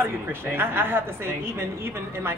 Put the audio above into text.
Of you, Christian. I have to say, even in my